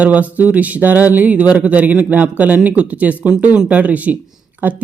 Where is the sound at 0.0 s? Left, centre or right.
Right.